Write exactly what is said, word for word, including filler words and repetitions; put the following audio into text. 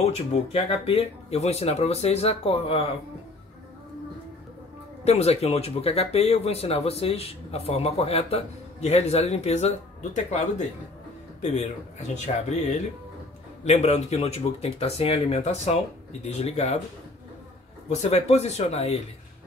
Notebook H P, eu vou ensinar para vocês a, a... Temos aqui o notebook H P e eu vou ensinar vocês a forma correta de realizar a limpeza do teclado dele. Primeiro, a gente abre ele, lembrando que o notebook tem que estar sem alimentação e desligado. Você vai posicionar ele.